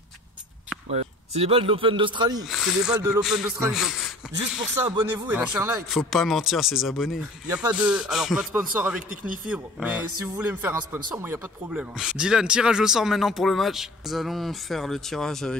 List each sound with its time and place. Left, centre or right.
0.8 s speech: centre
2.4 s speech: centre
9.1 s a man's voice: right
9.5 s speech: centre